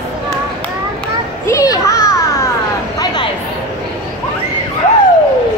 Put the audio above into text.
Yeehaw! High five.